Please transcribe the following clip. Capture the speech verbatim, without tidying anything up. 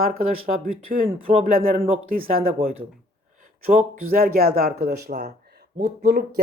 Arkadaşlar bütün problemlerin noktayı sende koydum. Çok güzel geldi arkadaşlar. Mutluluk.